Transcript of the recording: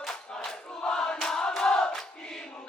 കടക്കുവാനാവോ ഈ.